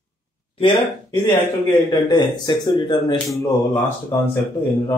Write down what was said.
Clear? ఇది యాక్చువల్గా ఏంటంటే సెక్స్ డిటర్మినేషన్ లో లాస్ట్ కాన్సెప్ట్.